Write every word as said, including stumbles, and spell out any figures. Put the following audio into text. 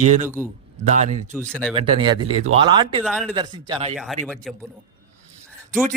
ఏనుగు దానిని చూసిన వెంటనే అది లేదు. అలాంటి దానిని దర్శించానయ్యా హరివంశంబును చూచి.